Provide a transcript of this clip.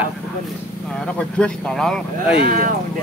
Rokok jus tolol. Oh iya.